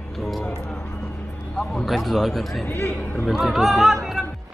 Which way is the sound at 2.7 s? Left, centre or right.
Left.